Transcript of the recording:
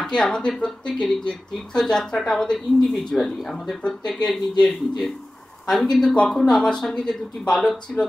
আমাদের প্রত্যেকেরই যে তীর্থযাত্রাটা আমাদের ইন্ডিভিজুয়ালি, আমাদের প্রত্যেকের নিজের নিজের। আমি কিন্তু কখনো আমার সঙ্গে যে দুটি বালক ছিল।